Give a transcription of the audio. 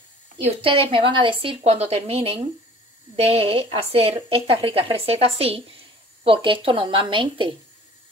Y ustedes me van a decir cuando terminen de hacer esta rica receta así, porque esto normalmente